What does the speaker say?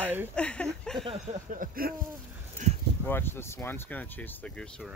Watch, the swan's gonna chase the goose around.